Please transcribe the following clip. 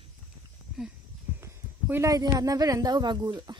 Hoilai dia na veranda uva gul.